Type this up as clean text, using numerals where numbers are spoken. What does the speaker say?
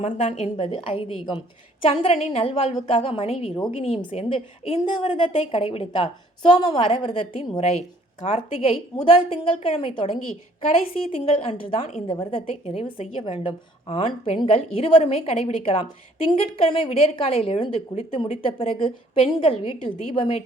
அமர்ந்தான் என்பது ஐதீகம். சந்திரனின் நல்வாழ்வுக்காக மனைவி ரோகிணியும் சேர்ந்து இந்த விரதத்தை கடைபிடித்தார். சோமவார விரதத்தின் முறை: கார்த்திகை முதல் திங்கட்கிழமை தொடங்கி கடைசி திங்கள் அன்றுதான் இந்த விரதத்தை நிறைவு செய்ய வேண்டும். ஆண் பெண்கள் இருவருமே கடைபிடிக்கலாம். திங்கட்கிழமை விடியற்காலையில் எழுந்து குளித்து முடித்த பிறகு பெண்கள் வீட்டில் தீபமேற்றி.